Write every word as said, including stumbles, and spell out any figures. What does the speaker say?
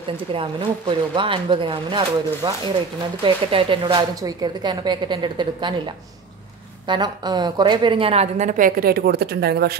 ഇരുപത്തഞ്ച് ഗ്രാമിന് മുപ്പത് രൂപ, അൻപത് ഗ്രാമിന് അറുപത് രൂപ ഈ റേറ്റിന്. അത് പാക്കറ്റായിട്ട് എന്നോട് ആരും ചോദിക്കരുത്, കാരണം പാക്കറ്റ് എന്റെ അടുത്ത് എടുക്കാനില്ല. കാരണം കുറേ പേര് ഞാൻ ആദ്യം തന്നെ പാക്കറ്റായിട്ട് കൊടുത്തിട്ടുണ്ടായിരുന്നു. പക്ഷേ.